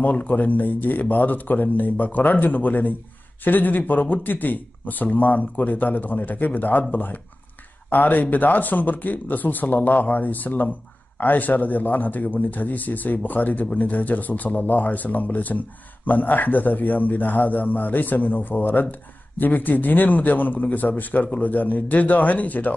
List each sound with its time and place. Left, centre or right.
0.0 s a man's voice: left